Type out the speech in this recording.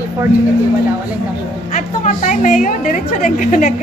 Fortunately, wala casualty. Adto nga time, Mayor, diretso din ka.